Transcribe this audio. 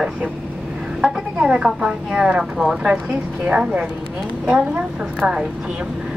От имени авиакомпании «Аэрофлот», Российские авиалинии и Альянса SkyTeam.